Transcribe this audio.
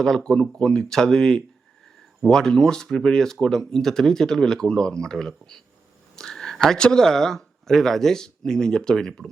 పుస్తకాలు కొనుక్కొని చదివి వాటి నోట్స్ ప్రిపేర్ చేసుకోవడం, ఇంత తెలివితేటలు వీళ్ళకి ఉండవు అనమాట. వీళ్ళకు యాక్చువల్గా అరే రాజేష్, నీకు నేను చెప్తా విను ఇప్పుడు.